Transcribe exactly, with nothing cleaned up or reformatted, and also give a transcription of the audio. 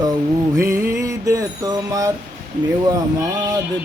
তৌহিদে তোমার মেওয়া মাদ।